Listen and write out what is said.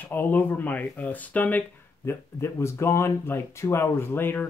All over my stomach that was gone like 2 hours later.